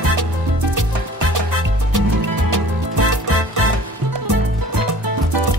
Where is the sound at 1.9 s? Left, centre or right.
Right.